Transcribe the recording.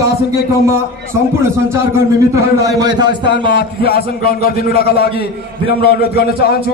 आसनकै क्रममा सम्पूर्ण सञ्चारकर्मी मित्रहरूलाई म यथास्थानमा अतिथि आसन ग्रहण गरिदिनुका लागि विनम्र अनुरोध गर्न चाहन्छु।